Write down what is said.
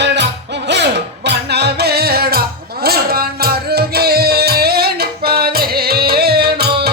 வனவேடா அருகே நிற்பதேனோ.